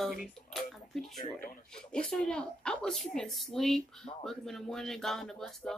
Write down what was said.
I'm pretty sure. It started out, I was freaking asleep, woke up in the morning, got on the bus, go.